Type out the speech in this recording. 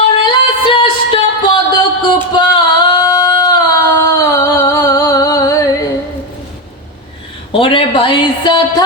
শ্রেষ্ঠ পদক পায়। ওরে বাইসা।